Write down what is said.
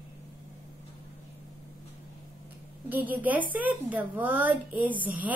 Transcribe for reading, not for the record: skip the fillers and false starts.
Did you guess it? The word is hen.